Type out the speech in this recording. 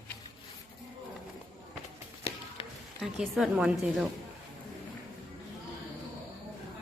อาคิดสวดมนต์สิลูก